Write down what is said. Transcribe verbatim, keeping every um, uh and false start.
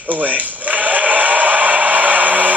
Away.